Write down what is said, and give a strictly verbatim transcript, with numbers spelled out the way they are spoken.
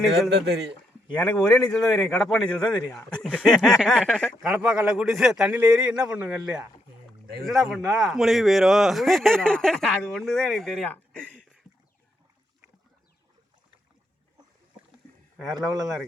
நீச்சல் தான் தெரியும். எனக்கு ஒரே நீச்சல் தான் தெரியும், கடப்பா நீச்சல் தான் தெரியும். கடப்பா கல்லை கூட்டி தண்ணியில் ஏறி என்ன பண்ணுங்க இல்லையா, என்னடா பண்ணா முழுகி போயிரும். முழுகி போயிடும். அது ஒண்ணுதான் எனக்கு தெரியும். வேற லெவலில் தான் இருக்கு.